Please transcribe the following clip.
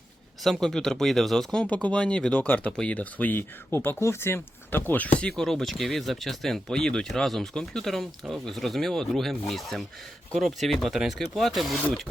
Сам комп'ютер поїде в заводському пакуванні, відеокарта поїде в своїй упаковці. Також всі коробочки від запчастин поїдуть разом з комп'ютером, зрозуміло, другим місцем. В коробці від материнської плати будуть.